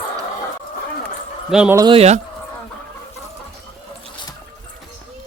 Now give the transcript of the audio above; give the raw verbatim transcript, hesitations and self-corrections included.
ഇതാണ് മുളക് തയ്യാ.